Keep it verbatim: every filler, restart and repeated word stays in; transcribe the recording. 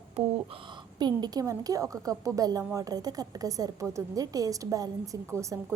Cup పిండికి మనకి ఒక కప్పు బెల్లం వాటర్ అయితే కరెక్ట్గా సరిపోతుంది. టేస్ట్ బ్యాలెన్సింగ్ కోసం.